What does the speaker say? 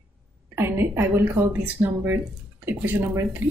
I will call this number equation number 3.